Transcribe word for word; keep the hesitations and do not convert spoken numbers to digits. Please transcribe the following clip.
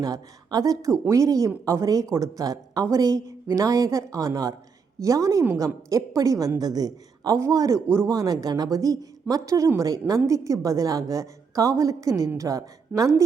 அதற்கு உயிரையும் அவரே கொடுத்தார். அவரே விநாயகர் ஆனார். யானை முகம் எப்படி வந்தது? அவ்வாறு உருவான கணபதி மற்றொரு முறை நந்திக்கு பதிலாக காவலுக்கு நின்றார். நந்தி.